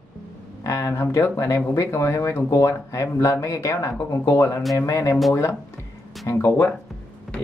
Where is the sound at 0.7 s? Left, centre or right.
Left.